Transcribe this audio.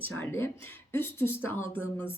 Geçerli. Üst üste aldığımız